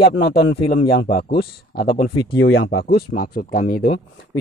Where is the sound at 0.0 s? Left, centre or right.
Left.